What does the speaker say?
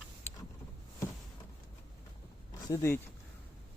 Сидить.